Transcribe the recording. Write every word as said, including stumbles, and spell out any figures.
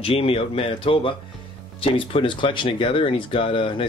Jamie out in Manitoba. Jamie's putting his collection together, and he's got a nice